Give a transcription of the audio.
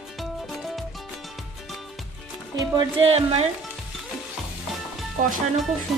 এই পর্যায়ে আমার কষানো খুব